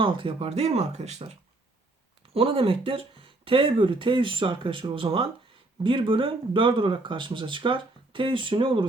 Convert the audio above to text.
16 yapar değil mi arkadaşlar? O ne demektir? T bölü T üssü arkadaşlar o zaman 1 bölü 4 olarak karşımıza çıkar. T üssü ne olur?